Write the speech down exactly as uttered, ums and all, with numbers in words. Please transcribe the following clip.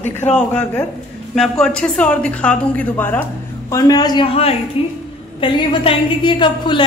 दिख रहा होगा अगर, मैं आपको अच्छे से और दिखा दूंगी दोबारा। और मैं आज यहाँ आई थी, पहले ये बताएंगे कि ये कब खुला।